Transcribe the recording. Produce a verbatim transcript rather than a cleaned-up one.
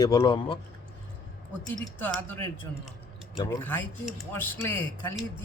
বলো আম্মা। অতিরিক্ত আদরের জন্য। যেমন? খাইতে বসলে খালি।